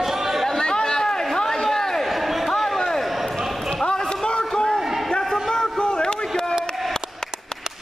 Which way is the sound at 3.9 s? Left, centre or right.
Left.